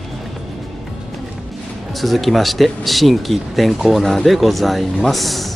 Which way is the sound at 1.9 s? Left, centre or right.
Centre.